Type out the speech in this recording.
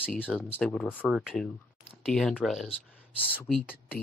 Seasons, they would refer to Deandra as Sweet D.